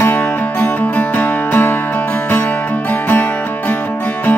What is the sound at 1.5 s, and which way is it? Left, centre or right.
Music, left.